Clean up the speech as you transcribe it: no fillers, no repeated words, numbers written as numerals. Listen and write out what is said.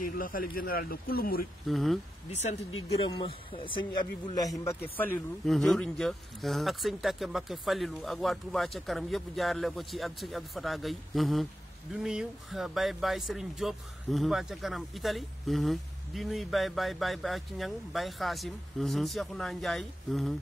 La xalif général de kullu murit. Di sant di gërëm sëñ Abibullahi Mbakke Falilu, jëwriñ ja, ak sëñ Takke Mbakke Falilu ak waa Touba ca kanam yëpp, jaarale ko ci ak sëñ Abdou Fatah Gaye. Di nuyu Baye Serigne Diop, Touba ca kanam Italie. Di nuyu Baye ci Ñang, Baye Xaasim, sëñ Cheikhouna Ndiaye.